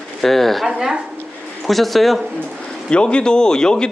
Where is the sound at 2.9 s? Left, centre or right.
Left.